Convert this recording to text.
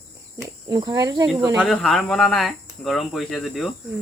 নোখোৱাকৈতো থাকিব নাই। তথাপিও হাৰ মনা নাই, গৰম পৰিছে যদিও।